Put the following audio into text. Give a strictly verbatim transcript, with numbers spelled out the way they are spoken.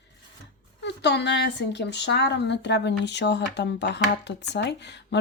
Ну, тонесеньким шаром, не треба нічого там багато цей.